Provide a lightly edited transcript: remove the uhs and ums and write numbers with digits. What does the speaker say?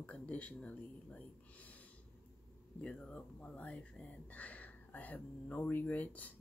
Unconditionally. Like, you're the love of my life, and I have no regrets.